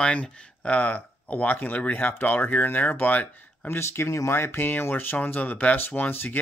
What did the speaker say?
Find a Walking Liberty half dollar here and there, but I'm just giving you my opinion which ones are the best ones to get.